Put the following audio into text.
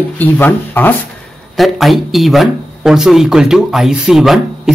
IE1 as that IE1 also equal to IC1 is